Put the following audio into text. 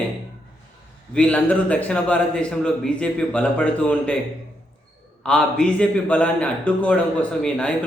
వీళ్ళందరూ దక్షిణ భారతదేశంలో బీజేపీ బలపడుతూ ఉంటే ఆ బీజేపీ బలాన్ని అడ్డుకోవడం కోసం ఈ నాయకులు.